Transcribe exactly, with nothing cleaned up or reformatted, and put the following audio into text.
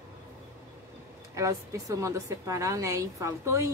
Elas, as pessoas mandam separar, né? E falam, tô indo.